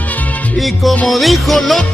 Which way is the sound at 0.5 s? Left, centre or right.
Centre.